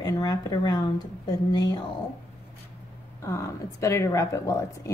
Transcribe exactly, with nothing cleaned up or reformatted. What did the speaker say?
And wrap it around the nail. Um, it's better to wrap it while it's